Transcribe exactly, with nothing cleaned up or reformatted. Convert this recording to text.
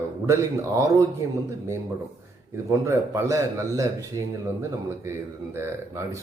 உடலின் ஆரோக்கியம் வந்து மேம்படும். இது போன்ற பல நல்ல விஷயங்கள் வந்து நம்மளுக்கு இந்த நாடி.